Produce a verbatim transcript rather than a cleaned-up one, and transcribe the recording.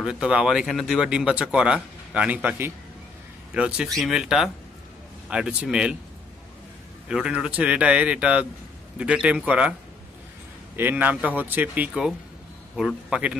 তবে আমার এখানে দুইবার ডিম বাচ্চা করা রানিং পাখি। এটা হচ্ছে ফিমেলটা আর এটা হচ্ছে মেল। রোটেন হচ্ছে রেড আয়ের, এটা দুটো টেম করা। এর নামটা হচ্ছে পিকো, হলুদ পাখিটার।